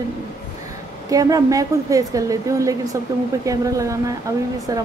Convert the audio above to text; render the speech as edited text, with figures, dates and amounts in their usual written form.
Camera मैं खुद face कर लेती हूँ, लेकिन सबके मुंह पे कैमरा लगाना अभी भी शर्म।